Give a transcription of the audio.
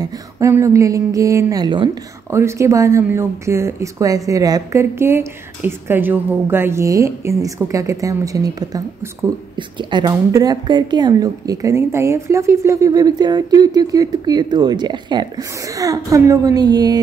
और हम लोग ले लेंगे नायलॉन और उसके बाद हम लोग इसको ऐसे रैप करके इसका जो होगा ये इसको क्या कहते हैं मुझे नहीं पता, उसको इसके अराउंड रैप करके हम लोग ये कर देंगे ताकि fluffy fluffy baby cute cute cute हो जाए। खैर हम लोगों ने ये।